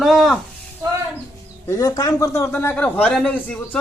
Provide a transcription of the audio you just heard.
এই যে কাম করতে করতে না করে হয়রান হয়ে গেছি, বুঝছো?